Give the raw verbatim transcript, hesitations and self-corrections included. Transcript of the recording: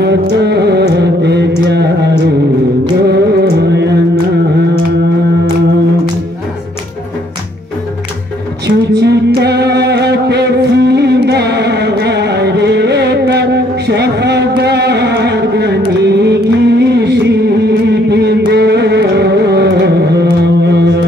Chuchita. Shahbar.